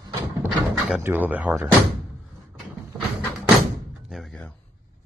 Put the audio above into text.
Got to do a little bit harder. There we go.